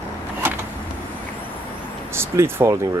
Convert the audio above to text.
Split folding.